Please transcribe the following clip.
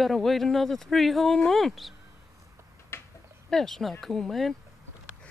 Gotta wait another 3 whole months. That's not cool, man.